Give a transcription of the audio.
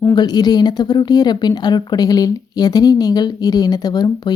உங்கள் இரு இனத்தவருடைய ரப்பின் அருட்கொடைகளில் எதனை நீங்கள் இரு இனத்தவரும் பொய்